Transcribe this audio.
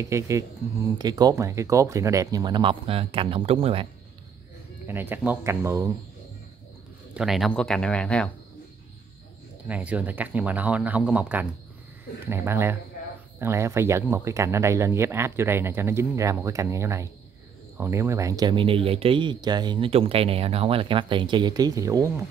Cái cốt này, cái cốt thì nó đẹp nhưng mà nó mọc cành không trúng các bạn. Cái này chắc mốt cành mượn. Chỗ này nó không có cành các bạn thấy không? Cái này xưa người ta cắt nhưng mà nó không có mọc cành. Cái này bán lẽ phải dẫn một cái cành ở đây lên ghép áp vô đây nè cho nó dính ra một cái cành ngay chỗ này. Còn nếu mấy bạn chơi mini giải trí, chơi nói chung cây này nó không phải là cây mắc tiền, chơi giải trí thì uống.